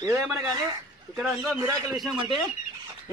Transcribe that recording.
ఏదేమైనా కానీ ఇక్కడ ఇంకో మిరాకిల్ విషయం అంటే.